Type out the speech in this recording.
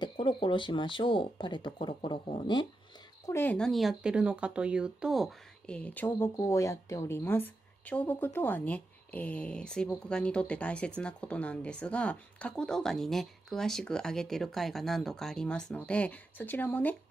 コロコロしましょう。パレットコロコロ法ね。これ何やってるのかというと、調墨をやっております。調墨とはね、水墨画にとって大切なことなんですが、過去動画にね、詳しく上げてる回が何度かありますので、そちらもね、